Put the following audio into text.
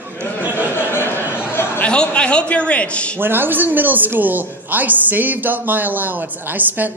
I hope you're rich. When I was in middle school, I saved up my allowance and I spent